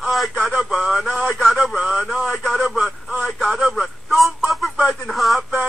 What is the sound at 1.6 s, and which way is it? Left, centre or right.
Speech, centre.